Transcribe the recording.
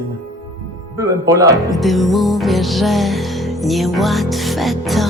Byłem Polakiem. Gdy mówię, że niełatwe to.